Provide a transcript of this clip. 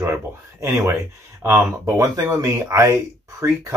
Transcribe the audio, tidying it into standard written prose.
Enjoyable. Anyway, but one thing with me, I pre-cut.